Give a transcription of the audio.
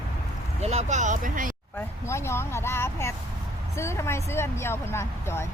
เดี๋ยวเราก็เอาไปให้ ไป หัวย้องอะดาแพท ซื้อทำไมซื้ออันเดียวเพิ่นมาจอย